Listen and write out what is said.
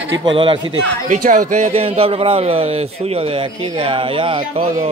Tipo Dollar City. Bicha, ustedes ya tienen todo preparado, lo de suyo, de aquí, de allá, todo.